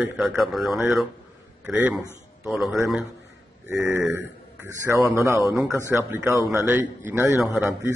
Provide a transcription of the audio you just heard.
Pesca acá en Río Negro, creemos, todos los gremios, que se ha abandonado, nunca se ha aplicado una ley y nadie nos garantiza.